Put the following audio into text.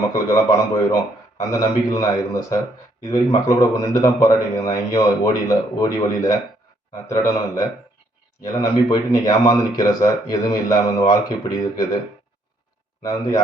மக்களுக்கெல்லாம் பணம் போயிடும் அந்த நம்பிக்கையில் நான் இருந்தேன் சார். இது வரைக்கும் மக்களோட நின்று தான் போராடிருக்கேன். நான் எங்கேயும் ஓடி வழியில் நான் திருடனும் இல்லை. எல்லாம் நம்பி போயிட்டு இன்றைக்கி ஏமாந்து நிற்கிறேன் சார். எதுவும் இல்லாமல் இந்த வாழ்க்கை இப்படி இருக்குது. நான் வந்து.